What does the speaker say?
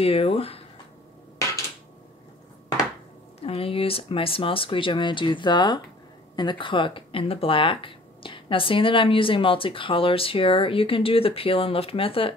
I'm going to use my small squeegee. I'm going to do the and the cook and the black. Now, seeing that I'm using multicolors here, you can do the peel and lift method.